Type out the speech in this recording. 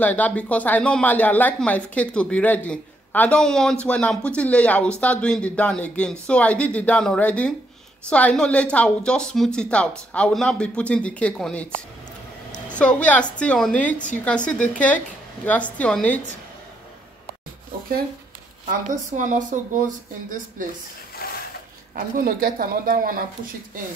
Like that, because I like my cake to be ready. I don't want when I'm putting layer, I will start doing the down again. So I did the down already. So I know later I will just smooth it out. I will now be putting the cake on it. So we are still on it. You can see the cake. You are still on it. Okay. And this one also goes in this place. I'm going to get another one and push it in.